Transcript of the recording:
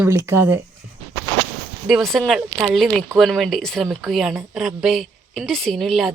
വിളിക്കാതെ ദിവസങ്ങൾ തള്ളി നീക്കുവാൻ വേണ്ടി ശ്രമിക്കുകയാണ്. റബ്ബേ, എന്റെ സീനില്ലാതെ.